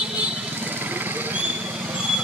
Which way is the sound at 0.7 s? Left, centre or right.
Right.